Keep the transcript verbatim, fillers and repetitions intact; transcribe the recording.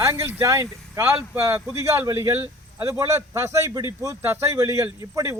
Angle joint, கால் ப- குதிகால் வலிகள், அதுபோல் தசை பிடிப்பு, தசை வலிகள், இப்படி.